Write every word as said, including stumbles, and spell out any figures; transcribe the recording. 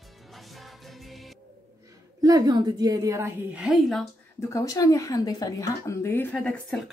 La viande ديالي راهي هايلة. دوكا واش راني حنضيف عليها؟ نضيف هذاك السلق.